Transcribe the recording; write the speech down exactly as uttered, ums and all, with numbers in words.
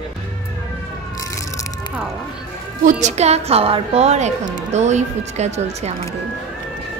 খাওয়া। ফুচকা খাওয়ার পর এখন দই ফুচকা চলছে আমাদের।